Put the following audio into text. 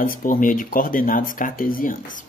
Por meio de coordenadas cartesianas.